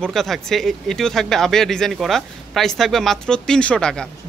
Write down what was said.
বোরকা থাকছে, এটিও থাকবে আবেয়া ডিজাইন করা, প্রাইস থাকবে মাত্র 300 টাকা।